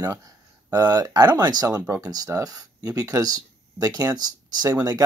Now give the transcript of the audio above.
I don't mind selling broken stuff because they can't say when they got.